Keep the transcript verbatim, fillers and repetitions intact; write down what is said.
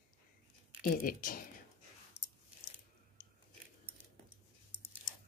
ये देखिए।